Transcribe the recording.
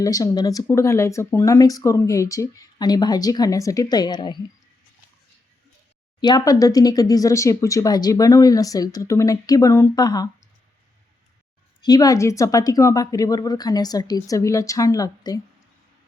शेंगदाण्याचं कूट घालायचं, पुन्हा मिक्स करून घ्यायची आणि भाजी खाण्यासाठी तयार आहे. या पद्धतीने कधी जर शेपूची भाजी बनवली नसेल तर तुम्ही नक्की बनवून पहा. ही भाजी चपाती किंवा भाकरीबरोबर खाण्यासाठी चवीला छान लागते.